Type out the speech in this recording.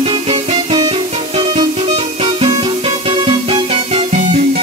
(no speech)